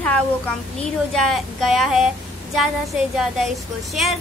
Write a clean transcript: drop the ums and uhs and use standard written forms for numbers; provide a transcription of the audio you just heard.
था वो कंप्लीट हो गया है। ज़्यादा से ज़्यादा इसको शेयर।